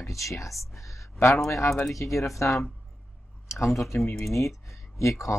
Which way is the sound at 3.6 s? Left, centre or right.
Left.